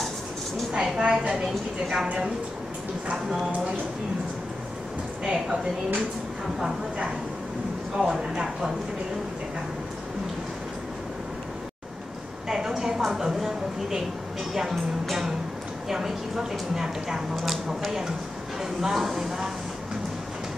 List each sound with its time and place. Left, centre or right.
0.7 s a woman's voice: centre
5.2 s a woman's voice: right
8.0 s a woman's voice: centre
12.4 s a woman's voice: centre
17.4 s a woman's voice: centre